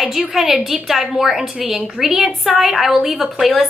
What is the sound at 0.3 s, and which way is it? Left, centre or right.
A woman's voice, centre.